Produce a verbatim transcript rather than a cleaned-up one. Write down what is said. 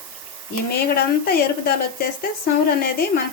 ఈ మీగడంతా ఎరుపుదల వచ్చేస్తే సౌరు అనేది మనకు.